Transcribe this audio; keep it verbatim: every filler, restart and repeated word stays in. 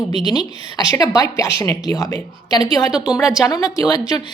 Beginning, আর সেটা by passionately হবে। কেন কি হয়তো তোমরা জানো না, কেউ একজন।